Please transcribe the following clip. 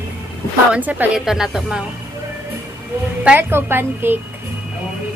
Mau, unsa palito na to, Mau? Palit ko pancake.